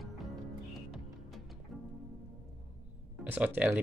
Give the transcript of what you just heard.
SOCl